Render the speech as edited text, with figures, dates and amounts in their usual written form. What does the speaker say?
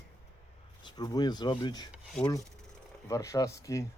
Spróbuję zrobić ul warszawski.